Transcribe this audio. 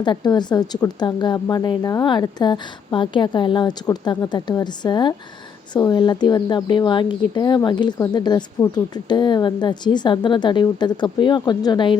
தட்டு வரிசை வச்சு கொடுத்தாங்க அம்மா நைனா. அடுத்த பாக்கியாக்கா எல்லாம் வச்சு கொடுத்தாங்க தட்டு வரிசை. ஸோ எல்லாத்தையும் வந்து அப்படியே வாங்கிக்கிட்டு மகிழுக்கு வந்து ட்ரெஸ் போட்டு விட்டுட்டு வந்தாச்சு. சந்தனம் தடவி விட்டதுக்கப்புறம் கொஞ்சம் நை.